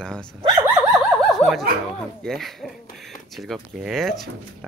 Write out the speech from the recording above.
나와서 송아지들하고 함께 즐겁게 지금.